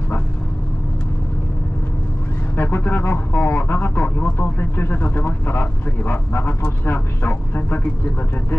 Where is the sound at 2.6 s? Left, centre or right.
Left.